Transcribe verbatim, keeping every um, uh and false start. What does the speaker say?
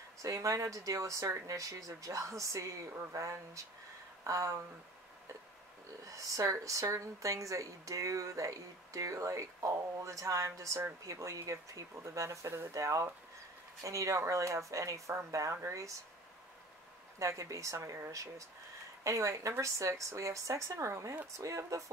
So you might have to deal with certain issues of jealousy, revenge, um, cer- certain things that you do that you do like all the time to certain people. You give people the benefit of the doubt, and you don't really have any firm boundaries. That could be some of your issues. Anyway, number six, we have sex and romance. We have the